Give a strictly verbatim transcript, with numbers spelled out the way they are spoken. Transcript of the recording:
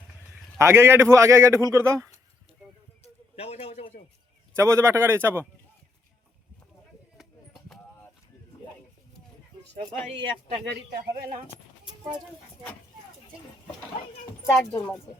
আগে গাড়ি ফুল, আগে গাড়ি ফুল করে দাও। চাপো চাপো, একটা গাড়ি চাপো। সবাই একটা গাড়িতে হবে না, চারজন মাঝে।